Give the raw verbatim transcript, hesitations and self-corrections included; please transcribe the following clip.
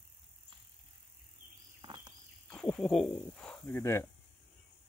Whoa. Look at that.